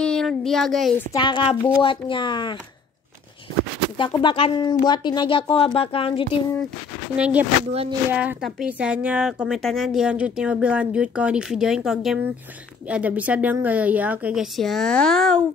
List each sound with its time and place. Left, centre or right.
0.0 s speech: centre
1.1 s speech: centre
4.0 s speech: centre
7.2 s a woman's voice: centre